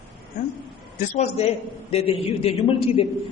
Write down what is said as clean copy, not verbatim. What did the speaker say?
Huh? This was their humility.